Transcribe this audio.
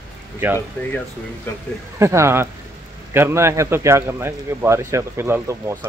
क्या करते हैं या स्विम करते हैं? हाँ, करना है तो क्या करना है, क्योंकि बारिश है तो फिलहाल तो मौसम।